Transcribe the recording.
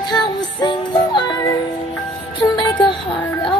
How a single word can make a heart.